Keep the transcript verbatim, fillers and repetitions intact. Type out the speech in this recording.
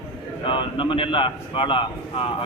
ಆ, ನಮ್ಮನ್ನೆಲ್ಲ ಭಾಳ.